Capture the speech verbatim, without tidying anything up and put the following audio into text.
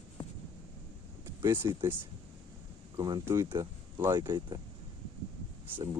Підписуйтесь, коментуйте, лайкайте. Все буде.